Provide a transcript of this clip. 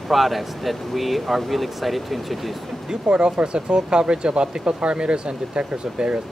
Products that we are really excited to introduce. Newport offers a full coverage of optical power meters and detectors of various